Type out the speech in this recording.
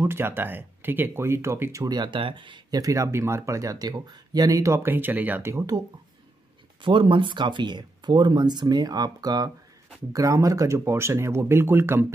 जाता है, ठीक है, कोई टॉपिक छूट जाता है या फिर आप बीमार पड़ जाते हो या नहीं तो आप कहीं चले जाते हो, तो 4 मंथ्स काफ़ी है। 4 मंथ्स में आपका ग्रामर का जो पोर्शन है वो बिल्कुल कंप्लीट।